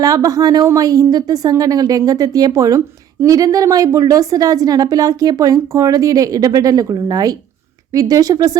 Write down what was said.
കലാപഹനവുമായി ഹിന്ദുത്വ സംഘടനകൾ രംഗത്തെത്തിയപ്പോഴും നിരന്തരമായി ബുൾഡോസർ രാജ് നടപ്പിലാക്കിയപ്പോഴും കോടതിയുടെ ഇടപെടലുകളുണ്ടായി. വിദ്വേഷ പ്രസംഗ.